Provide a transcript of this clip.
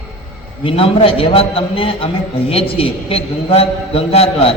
વિનમ્ર એવા તમને અમે કહીએ છીએ કે ગંગાદ્વાર.